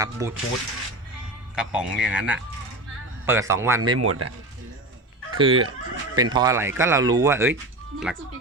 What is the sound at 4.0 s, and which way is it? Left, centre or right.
Speech, right.